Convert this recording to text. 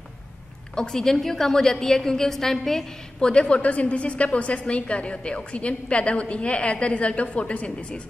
Oxygen क्यों कम हो जाती है? क्योंकि उस टाइम पे पौधे फोटोसिंथेसिस का प्रोसेस नहीं कर रहे होते, ऑक्सीजन पैदा होती है as the result of photosynthesis.